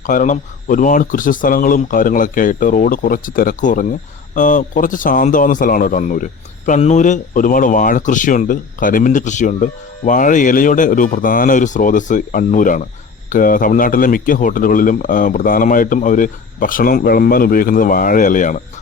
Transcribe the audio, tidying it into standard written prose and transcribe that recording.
കാരണം ഒരുപാട് കൃഷി സ്ഥലങ്ങളും കാര്യങ്ങളൊക്കെ ആയിട്ട് റോഡ് കുറച്ച് തിരക്ക് കുറഞ്ഞ് കുറച്ച് ശാന്തമാകുന്ന സ്ഥലമാണ് കേട്ടോ അന്നൂർ. ഇപ്പം അന്നൂർ ഒരുപാട് വാഴ കൃഷിയുണ്ട്, കരിമ്പിന്റെ കൃഷിയുണ്ട്. വാഴ ഇലയുടെ ഒരു പ്രധാന ഒരു സ്രോതസ്സ് അന്നൂരാണ്. തമിഴ്നാട്ടിലെ മിക്ക ഹോട്ടലുകളിലും പ്രധാനമായിട്ടും അവർ ഭക്ഷണം വിളമ്പാൻ ഉപയോഗിക്കുന്നത് വാഴ ഇലയാണ്.